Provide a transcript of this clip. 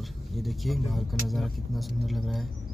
ये देखिए बाहर का नज़ारा कितना सुंदर लग रहा है।